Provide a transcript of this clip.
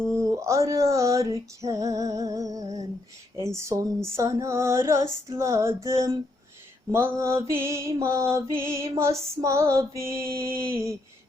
Ararken en son sana rastladım. Mavi mavi masmavi.